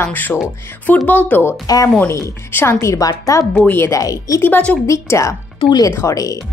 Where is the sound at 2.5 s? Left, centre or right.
Left.